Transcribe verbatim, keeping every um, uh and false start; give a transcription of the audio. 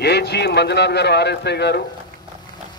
AG Manjunath గారు, RSI గారు.